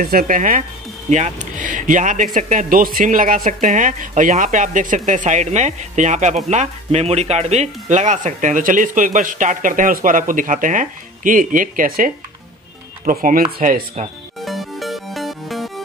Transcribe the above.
सकते हैं यहाँ देख सकते हैं दो सिम लगा सकते हैं और यहाँ पे आप देख सकते हैं साइड में, तो यहाँ पे आप अपना मेमोरी कार्ड भी लगा सकते हैं। तो चलिए इसको एक बार स्टार्ट करते हैं और उसके बाद आपको दिखाते हैं कि ये कैसे परफॉर्मेंस है इसका।